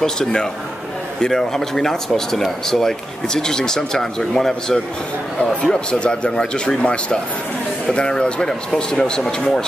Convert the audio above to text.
Supposed to know? You know, how much are we not supposed to know? So, like, it's interesting sometimes, like one episode or a few episodes I've done where I just read my stuff. But then I realize, wait, I'm supposed to know so much more.